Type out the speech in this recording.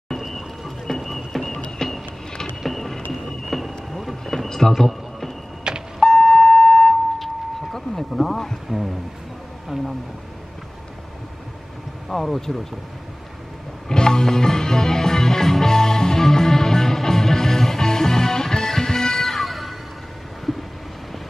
スタート。高くないとな。うん。ダメなんだ。あ、落ちる落ちる。